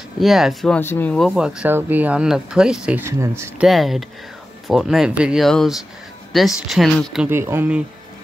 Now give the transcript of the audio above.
Yeah, if you want to see me Roblox, that will be on the PlayStation instead. Fortnite videos. This channel is gonna be only.